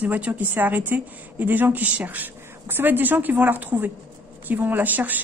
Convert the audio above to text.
Une voiture qui s'est arrêtée et des gens qui cherchent. Donc ça va être des gens qui vont la retrouver, qui vont la chercher.